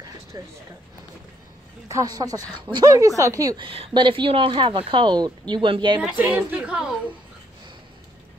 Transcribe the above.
You're so cute. But if you don't have a code, you wouldn't be able to. That is the code.